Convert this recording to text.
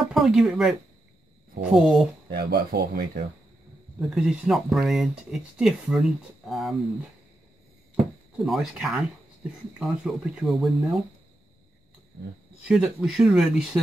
I'd probably give it about 4. Yeah, about 4 for me too. Because it's not brilliant, it's different, and it's a nice can. It's different, nice little picture of a windmill. Yeah. We should really see.